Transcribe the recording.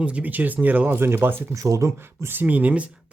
Gibi içerisinde yer alan az önce bahsetmiş olduğum bu sim iğnemiz.